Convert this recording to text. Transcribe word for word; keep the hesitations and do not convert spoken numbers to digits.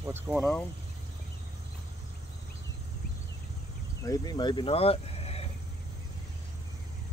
What's going on? Maybe, maybe not.